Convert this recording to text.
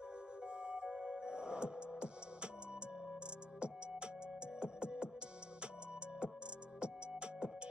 (no speech)